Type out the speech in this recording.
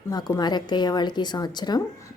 మా కుమారక్కయ్య వాళ్ళకి ఈ సంవత్సరం.